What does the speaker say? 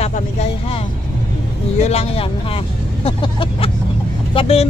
Pamigay ha. Iyo lang yan ha. Sabihin.